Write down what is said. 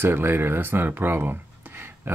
It later, that's not a problem.